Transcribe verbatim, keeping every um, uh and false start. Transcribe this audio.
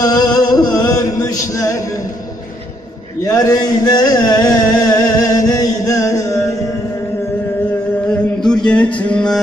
Örmüşler. Yar eğlen eğlen dur gitme.